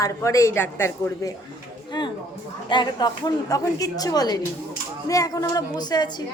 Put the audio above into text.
তারপরে এই ডাক্তার করবে। হ্যাঁ, তখন তখন কিচ্ছু বলেনি। দিয়ে এখন আমরা বসে আছি।